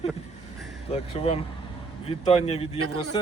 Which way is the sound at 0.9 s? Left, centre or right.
Centre.